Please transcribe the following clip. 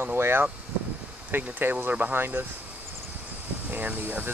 On the way out, picnic tables are behind us, and the